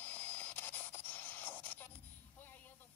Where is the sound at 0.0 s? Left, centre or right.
Left.